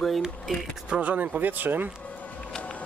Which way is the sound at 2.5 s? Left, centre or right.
Left.